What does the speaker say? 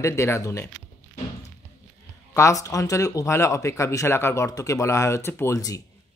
দেরাদুনে। Caste অঞ্চলে উভালা অপেক্ষা বিশালাকার গর্তকে বলা হয় হচ্ছে পোলজি।